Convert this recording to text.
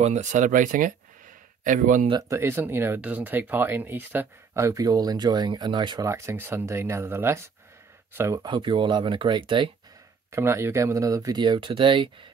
Everyone that's celebrating it, everyone that isn't, you know, doesn't take part in Easter, I hope you're all enjoying a nice relaxing Sunday nevertheless. So hope you're all having a great day. Coming at you again with another video today.